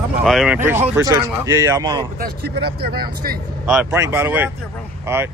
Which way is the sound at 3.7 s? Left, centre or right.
Centre.